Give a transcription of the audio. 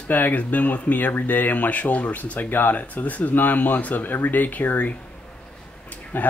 This bag has been with me every day on my shoulder since I got it. So this is 9 months of everyday carry. I